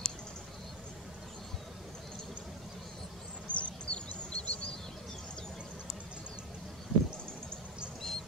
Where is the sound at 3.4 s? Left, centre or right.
Left.